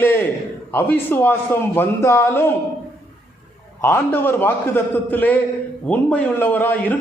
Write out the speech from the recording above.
அவிசுவாசம் வந்தாலும் ஆண்டவர் வாக்குத்தத்தத்திலே உண்மையுள்ளவராய்.